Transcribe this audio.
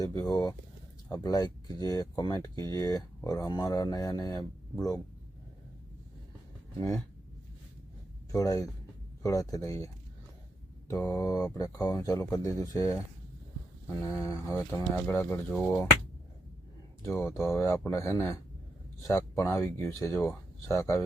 भी हो, आप लाइक कीजिए, कमेंट कीजिए और हमारा नया नया ब्लॉग में જોડાતે રહીએ. તો આપણે ખાવાનું ચાલુ કરી દીધું છે અને હવે તમે આગળ આગળ જુઓ. જુઓ તો હવે આપણે છે ને શાક પણ આવી ગયું છે. જુઓ, શાક આવી.